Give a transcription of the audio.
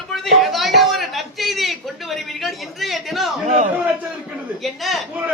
பொழுது ஏதாவது ஒரு நற்செய்தியை கொண்டு வருவீர்கள். இன்றைய தினம் என்ன?